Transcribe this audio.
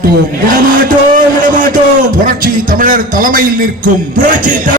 விடமாட்டோம், விடமாட்டோம். புரட்சி தமிழர் தலைமையில் நிற்கும். புரட்சி.